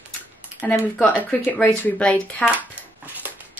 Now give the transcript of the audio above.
And then we've got a Cricut rotary blade cap.